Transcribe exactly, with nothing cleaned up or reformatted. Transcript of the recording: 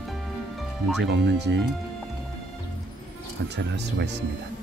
문제가 없는지 관찰을 할 수가 있습니다.